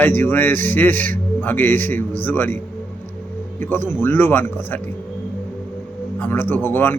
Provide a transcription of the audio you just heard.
জীবনের শেষ ভাগে এসে বুঝতে পারি যে কত মূল্যবান কথাটি। আমরা তো ভগবান।